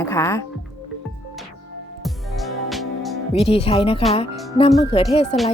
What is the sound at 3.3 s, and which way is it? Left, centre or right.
Speech, left.